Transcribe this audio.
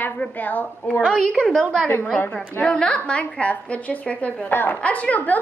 Never built. Or Oh, you can build that in Minecraft. No, not Minecraft, but just regular build. Oh. Actually, no, build.